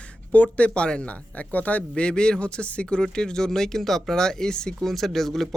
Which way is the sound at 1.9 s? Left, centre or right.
Left.